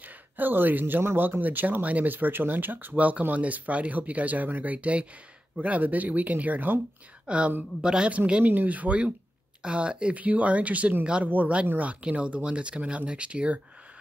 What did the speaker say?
Hello, ladies and gentlemen. Welcome to the channel. My name is Virtual Nunchux. Welcome on this Friday. Hope you guys are having a great day. We're going to have a busy weekend here at home, but I have some gaming news for you. If you are interested in God of War Ragnarok, you know, the one that's coming out next year,